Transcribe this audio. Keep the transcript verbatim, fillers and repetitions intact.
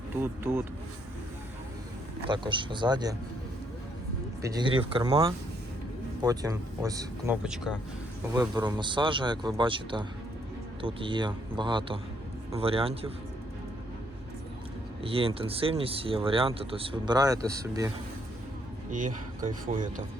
Тут, тут, також ззаді. Підігрів керма. Потім ось кнопочка вибору масажа. Як ви бачите, тут є багато варіантів. Є інтенсивність, є варіанти, тобто вибираєте собі і кайфуєте.